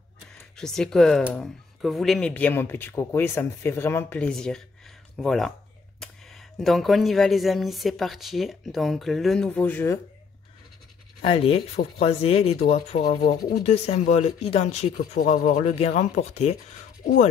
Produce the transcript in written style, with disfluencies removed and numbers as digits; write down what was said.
Je sais que vous l'aimez bien, mon petit coco, et ça me fait vraiment plaisir. Voilà. Donc, on y va, les amis, c'est parti. Donc, le nouveau jeu. Allez, il faut croiser les doigts pour avoir ou deux symboles identiques pour avoir le gain remporté, ou